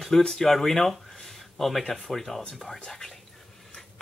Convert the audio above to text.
Includes the Arduino. I'll make that $40 in parts actually.